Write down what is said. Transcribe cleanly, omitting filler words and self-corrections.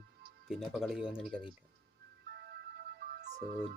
പിന്നെ ഇപ്പോൾ കളിക്കുമെന്ന് എനിക്കറിയില്ല. സോ.